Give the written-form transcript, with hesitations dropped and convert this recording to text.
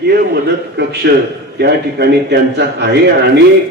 मदत कक्ष त्या ठिकाणी त्यांचा आहे आणि.